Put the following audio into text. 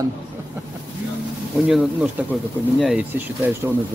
У нее нож такой, как у меня, и все считают, что он из